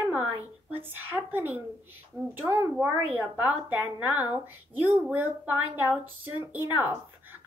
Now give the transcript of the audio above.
Am I? What's happening? Don't worry about that now. You will find out soon enough.